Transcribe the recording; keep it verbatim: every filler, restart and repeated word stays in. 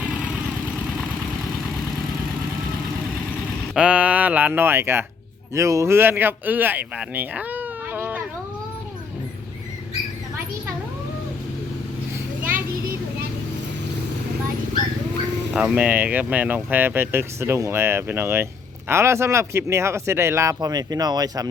อ่าหลานน้อยกะอยู่เฮือนกับเอื้อยบาดนี้อ้าว สบายดีป่ะลุง สบายดีป่ะลุง ถูยาดีดีถูยาดี สบายดีป่ะลุง เอาแม่กับแม่น้องแพรไปตึกสะดุ้งแล้วพี่น้องเอ้ยเอาละสำหรับคลิปนี้เขาก็สิได้ลาพ่อแม่พี่น้องไว้สำ